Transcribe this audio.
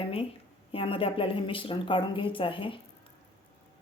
मी यामध्ये आपल्याला हे मिश्रण काढून घ्यायचं आहे.